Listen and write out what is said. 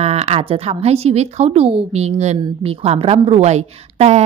อาจจะทำให้ชีวิตเขาดูมีเงินมีความร่ำรวย แต่